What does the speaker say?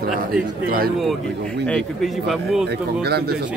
Tra il pubblico. Quindi, ecco, quindi ci fa molto, molto piacere.